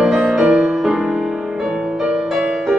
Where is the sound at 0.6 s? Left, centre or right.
Centre.